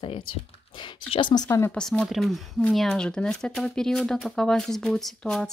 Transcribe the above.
Стоять. Сейчас мы с вами посмотрим неожиданность этого периода, какова здесь будет ситуация.